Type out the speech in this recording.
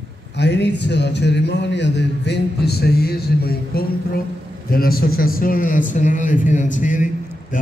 Ha inizio la cerimonia del 26esimo incontro dell'Associazione Nazionale Finanzieri.